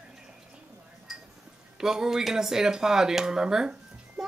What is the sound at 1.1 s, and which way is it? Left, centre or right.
Tick-tock, centre.